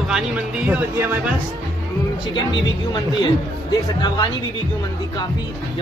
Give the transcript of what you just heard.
अफगानी मंदी है और ये हमारे पास चिकन BBQ मंदी है। देख सकते हैं अफगानी BBQ मंदी काफ़ी।